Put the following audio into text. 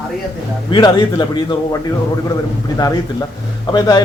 വീട് അറിയത്തില്ല, പിടിയുന്ന വണ്ടി റോഡിൽ കൂടെ വരുമ്പോൾ പിടിയുന്ന അറിയത്തില്ല. അപ്പോൾ എന്തായാലും.